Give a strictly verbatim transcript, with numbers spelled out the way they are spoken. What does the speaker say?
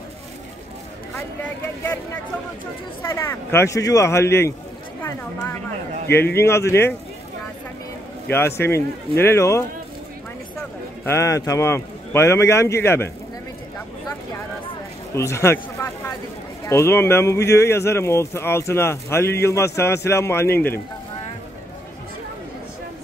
Halil'e gel, geline çoluğu çocuğu selam. Kaç çocuğu var Halil'in? İki tane Allah'a emanet. Gelinin adı ne? Yasemin. Yasemin. Nereli o? Manisalı. Ha tamam. Bayrama gelmeyecekler mi? Gelemeyecekler. Uzak ya arası. Uzak. Şubat tatilinde gel. O zaman ben bu videoyu yazarım altına. Halil Yılmaz sana selam mı annen derim. Tamam.